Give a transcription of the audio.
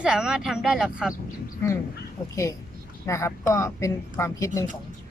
สามารถทำได้หรอกครับ โอเค นะครับ ก็เป็นความคิดหนึ่งของ